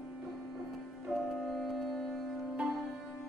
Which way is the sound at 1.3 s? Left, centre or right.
Centre.